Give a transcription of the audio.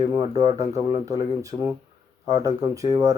అడ్డు ఆటంకములను తొలగించుము. ఆటంకం చేయవారు.